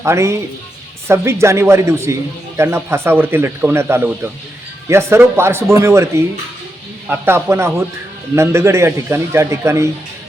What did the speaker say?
आणि 26 जानेवारी दिवशी त्यांना फासावरती लटकवण्यात आलं होतं. या सर्व पार्श्वभूमीवरती आत्ता आपण आहोत नंदगड या ठिकाणी, ज्या ठिकाणी.